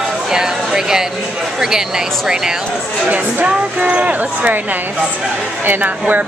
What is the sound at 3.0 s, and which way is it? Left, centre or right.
A woman's voice, right.